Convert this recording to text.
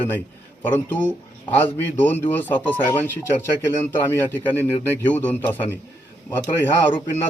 नाही. परंतु आज मी 2 दिवस आता साहेबांशी चर्चा केल्यानंतर आम्ही या ठिकाणी निर्णय घेऊ 2 तासांनी. मात्र ह्या आरोपींना.